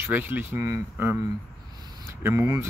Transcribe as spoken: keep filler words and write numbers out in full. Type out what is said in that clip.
Schwächlichen ähm, Immunsystem.